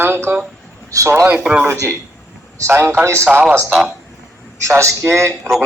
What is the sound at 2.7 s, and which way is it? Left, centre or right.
Speech, right.